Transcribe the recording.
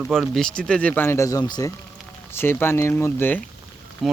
তারপর বৃষ্টিতে যে পানিটা জমছে সেই পানির মধ্যে।